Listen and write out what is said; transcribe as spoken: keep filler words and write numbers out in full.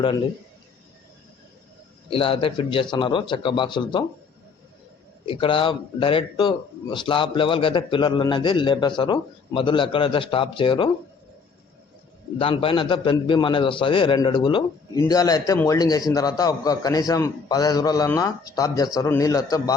చూడండి, ఇలా అయితే ఫిట్ చేస్తున్నారు చెక్క బాక్సులతో. ఇక్కడ డైరెక్ట్ స్లాబ్ లెవెల్కి అయితే పిల్లర్లు అనేది లేపేస్తారు. మధ్యలో ఎక్కడైతే స్టాప్ చేయరు. దానిపైన అయితే ప్లింత్ బీమ్ అనేది వస్తుంది రెండు అడుగులు. ఇండియాలో అయితే మోల్డింగ్ వేసిన తర్వాత ఒక కనీసం పదహైదు రోజులన్నా స్టాప్ చేస్తారు. నీళ్ళు అయితే బాగా.